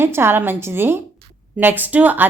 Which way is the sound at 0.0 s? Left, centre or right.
Right.